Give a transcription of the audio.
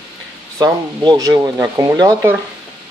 Сам блок живлення, акумулятор.